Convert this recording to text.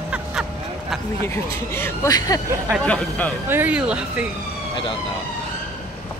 Weird. What? I don't know. Why are you laughing? I don't know.